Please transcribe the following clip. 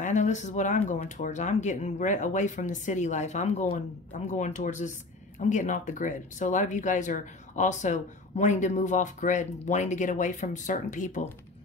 I know this is what I'm going towards. I'm getting away from the city life. I'm going towards this. I'm getting off the grid. So a lot of you guys are also wanting to move off grid, wanting to get away from certain people.